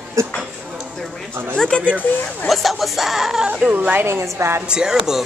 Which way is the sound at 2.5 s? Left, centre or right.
Centre.